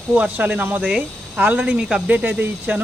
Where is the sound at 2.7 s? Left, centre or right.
Right.